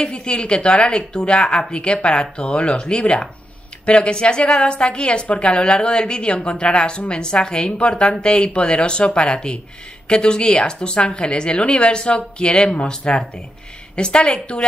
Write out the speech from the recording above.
Difícil que toda la lectura aplique para todos los Libra, pero que si has llegado hasta aquí es porque a lo largo del vídeo encontrarás un mensaje importante y poderoso para ti, que tus guías, tus ángeles y el universo quieren mostrarte. Esta lectura